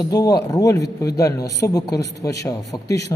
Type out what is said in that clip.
Посадова роль відповідальної особи користувача фактично.